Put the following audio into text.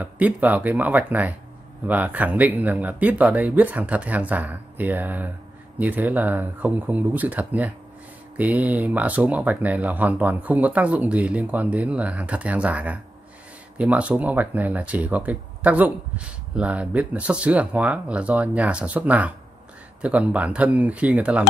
Tít vào cái mã vạch này và khẳng định rằng là tít vào đây biết hàng thật hay hàng giả thì như thế là không đúng sự thật nhé. Cái mã số mã vạch này là hoàn toàn không có tác dụng gì liên quan đến là hàng thật hay hàng giả cả. Cái mã số mã vạch này là chỉ có cái tác dụng là biết là xuất xứ hàng hóa là do nhà sản xuất nào. Thế còn bản thân khi người ta làm.